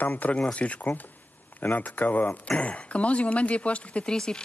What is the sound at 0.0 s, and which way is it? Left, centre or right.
Speech, left.